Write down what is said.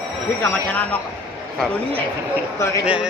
พลิกกลับมาชนะน็อก ครับ ตัวนี้ต่อยกับ เนี่ย